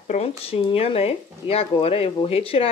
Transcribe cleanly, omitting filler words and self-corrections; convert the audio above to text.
Prontinha, né? E agora eu vou retirar